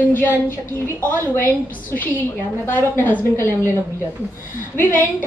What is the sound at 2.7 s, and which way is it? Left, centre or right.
Speech, left.